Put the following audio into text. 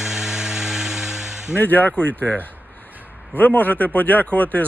Не дякуйте. Ви можете подякувати.